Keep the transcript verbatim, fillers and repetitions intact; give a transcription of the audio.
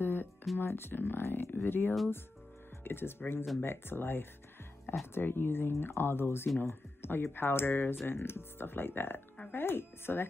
Much in my videos. It just brings them back to life after using all those, you know, all your powders and stuff like that. All right, so that